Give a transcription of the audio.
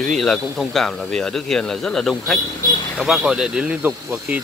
Quý vị là cũng thông cảm là vì ở Đức Hiền là rất là đông khách, các bác gọi điện đến liên tục và khi.